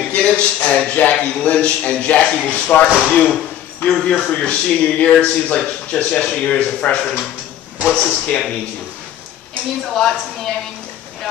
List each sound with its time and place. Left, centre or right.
0.1 s speech: left
9.9 s a woman's voice: centre